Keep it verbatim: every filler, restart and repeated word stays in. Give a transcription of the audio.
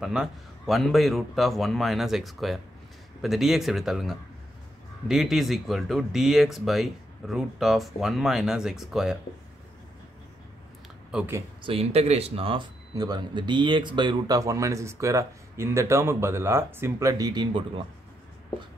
பண்ணால் one by root of one minus x square. இப்போ இந்த டிஎக்ஸ் எப்படி தள்ளுங்க. Dt is equal to dx by root of one minus x square. Okay, so integration of, இங்கே பாருங்கள், இந்த dx by root of one minus x ஸ்கொயரா இந்த டேர்முக்கு பதிலாக சிம்பிளாக டிடின்னு போட்டுக்கலாம்.